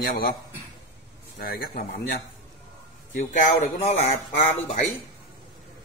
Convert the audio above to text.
Nha bà con. Đây rất là mạnh nha. Chiều cao này của nó là 37.